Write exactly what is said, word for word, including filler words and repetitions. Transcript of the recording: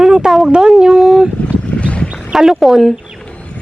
Anong tawag doon? Yung alukon.